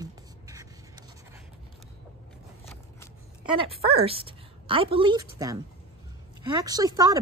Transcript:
And at first, I believed them. I actually thought